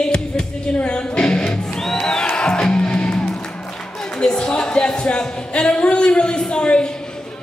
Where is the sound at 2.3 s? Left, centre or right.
Centre.